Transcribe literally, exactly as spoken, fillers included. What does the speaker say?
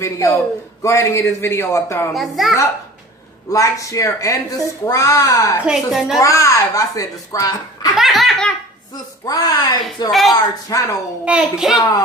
Video. Go ahead and give this video a thumbs up. Like, share, and subscribe. Click Subscribe. I said subscribe. Subscribe to our channel. And become.